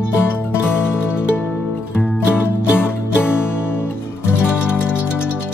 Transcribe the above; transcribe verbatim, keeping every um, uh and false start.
(no speech)